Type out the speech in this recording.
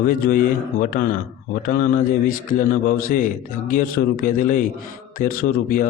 હવે જોઈએ વટાણા. વટાણાના જે 20 કિલોના ભાવ છે તે 1100 રૂપિયાથી લઈ 1300 રૂપિયા.